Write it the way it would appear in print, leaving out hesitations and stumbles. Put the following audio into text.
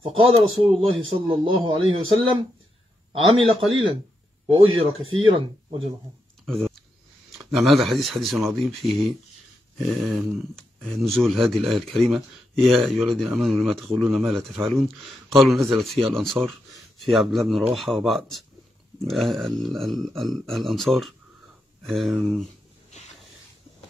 فقال رسول الله صلى الله عليه وسلم: عمل قليلا وأجر كثيرا. نعم، هذا حديث عظيم فيه نزول هذه الآية الكريمة: يا أيها الذين آمنوا لما تقولون ما لا تفعلون. قالوا نزلت فيها الأنصار في عبد الله بن رواحة وبعض الأنصار.